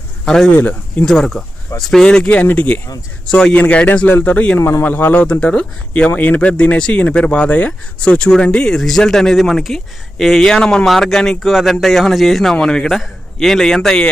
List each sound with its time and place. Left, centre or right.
0.3 s speech: centre
0.5 s speech: left
1.0 s speech: centre; by 2.8 s left
3.2 s speech: centre
4.6 s speech: left
4.9 s speech: left